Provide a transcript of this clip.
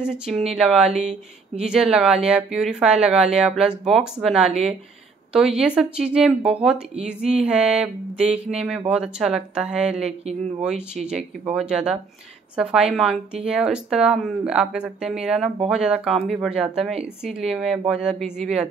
जैसे चिमनी लगा ली, गीजर लगा लिया, प्यूरीफायर लगा लिया, प्लस बॉक्स बना लिए। तो ये सब चीज़ें बहुत इजी है, देखने में बहुत अच्छा लगता है, लेकिन वही चीज़ है कि बहुत ज़्यादा सफाई मांगती है। और इस तरह हम आप कह सकते हैं मेरा ना बहुत ज़्यादा काम भी बढ़ जाता है, मैं इसीलिए मैं बहुत ज़्यादा बिज़ी भी रहती।